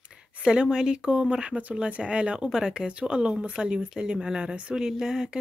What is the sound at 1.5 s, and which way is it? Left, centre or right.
Speech, right.